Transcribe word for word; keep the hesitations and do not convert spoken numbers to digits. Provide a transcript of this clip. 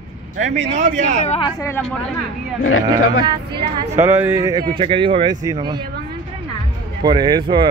Es mi novia. Siempre vas a ser el amor de mi vida. Ah. Solo escuché que dijo Bessie nomás. Llevan entrenando. Por eso.